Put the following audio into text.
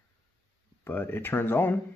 But it turns on.